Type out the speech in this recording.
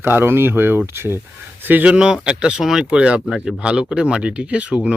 কারণই হয়ে উঠছে। সেই জন্য একটা সময় করে আপনাকে ভালো করে মাটিটিকে শুকনো।